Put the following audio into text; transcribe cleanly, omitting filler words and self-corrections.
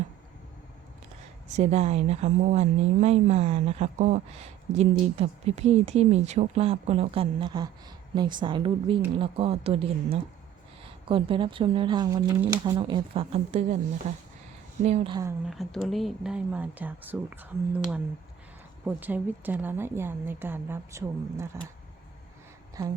เสียดายนะคะ เมื่อวานนี้ไม่มานะคะ ก็ยินดีกับพี่ๆที่มีโชคลาภก็แล้วกันนะคะ ในสายรูดวิ่งแล้วก็ตัวเด่นเนาะ ก่อนไปรับชมแนวทางวันนี้นะคะน้องแอดฝากคำเตือนนะคะ แนวทางนะคะตัวเลขได้มาจากสูตรคำนวณ โปรดใช้วิจารณญาณในการรับชมนะคะ ทาง